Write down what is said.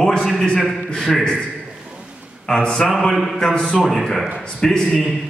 86. Ансамбль «Консоника» с песней.